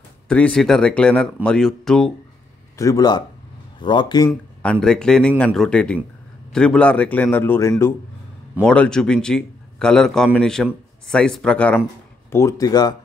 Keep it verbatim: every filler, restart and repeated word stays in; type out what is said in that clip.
Three seater recliner మరియు two triple R rocking and reclining and rotating triple R రెక్లైనర్లు రెండు model చూపించి colour combination size ప్రకారం పూర్తిగా.